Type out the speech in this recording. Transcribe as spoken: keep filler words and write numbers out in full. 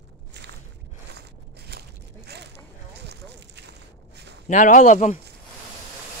But you gotta think they're all adults. Not all of them.